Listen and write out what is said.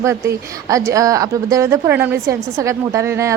भरती आपलं देवेंद्र फडणवीस यांचा सगळ्यात मोठा निर्णय.